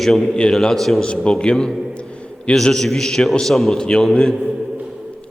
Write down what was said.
I relacją z Bogiem, jest rzeczywiście osamotniony.